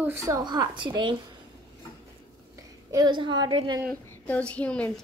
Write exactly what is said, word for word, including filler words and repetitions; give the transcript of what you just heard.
It was so hot today. It was hotter than those humans.